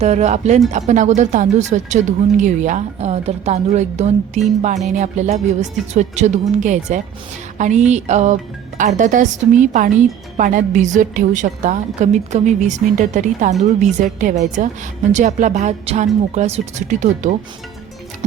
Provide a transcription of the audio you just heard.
तर आपण अगोदर तांदूळ स्वच्छ धुवून घेऊया. तर तांदूळ 1, 2, 3 पाण्याने आपल्याला व्यवस्थित स्वच्छ धुवून घ्यायचं आहे आणि अर्धा तास तुम्ही पाण्यात भिजत ठेवू शकता. कमीत कमी 20 मिनटं तरी तांदूळ भिजत ठेवायचं, म्हणजे आपला भात छान मोकळा सुटसुटीत होतो.